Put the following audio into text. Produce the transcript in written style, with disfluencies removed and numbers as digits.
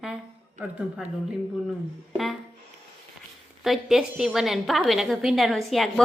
અડધું ફાડું લીંબુનું. હા, તો જ ટેસ્ટી બને ને ભાવે, નકર ભીંડાનું શાક.